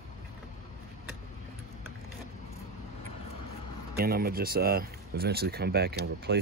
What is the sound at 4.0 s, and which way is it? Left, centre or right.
Speech, right.